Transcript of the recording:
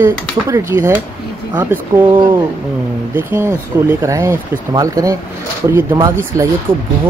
Super hit चीज़ है। आप इसको देखें, इसको लेकर आएँ, इसको इस्तेमाल करें और ये दिमागी सलाहियत को बहुत।